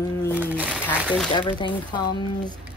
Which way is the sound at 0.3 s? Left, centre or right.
Centre.